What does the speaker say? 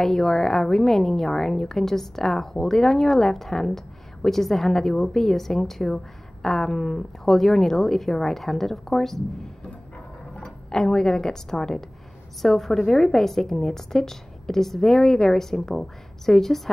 Your remaining yarn, you can just hold it on your left hand, which is the hand that you will be using to hold your needle if you're right-handed, of course. And we're gonna get started. So for the very basic knit stitch, it is very, very simple. So you just